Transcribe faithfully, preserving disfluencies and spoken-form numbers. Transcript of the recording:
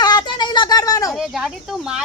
હાથે નહીં લગાડવાનો. અરે જાડી, તું.